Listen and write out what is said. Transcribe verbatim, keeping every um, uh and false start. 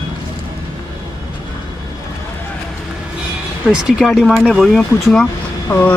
तो इसकी क्या डिमांड है वो भी मैं पूछूंगा। और।